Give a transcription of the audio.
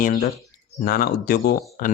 અંદર નાના ઉદ્યોગો અને.